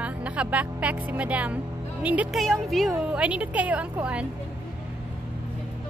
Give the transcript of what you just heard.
Naka-backpack si Madam. Nindot kayo ang view. Ay, nindot kayo ang kuan.